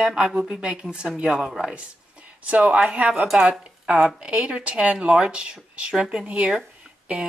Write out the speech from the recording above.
I will be making some yellow rice. So I have about 8 or 10 large shrimp in here.